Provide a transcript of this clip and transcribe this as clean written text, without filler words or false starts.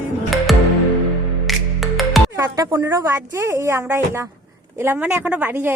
7:15 বাজছে, এই আমরা এলাম মানে এখনো বাড়ি যাই।